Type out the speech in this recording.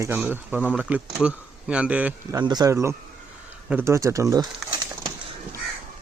അപ്പോൾ നമ്മുടെ ക്ലിപ്പ് ഞാൻ രണ്ട് സൈഡിലും എടുത്ത് വെച്ചിട്ടുണ്ട്.